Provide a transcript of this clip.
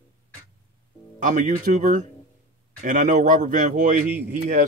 I'm a YouTuber, and I know Robert Van Hoye, he has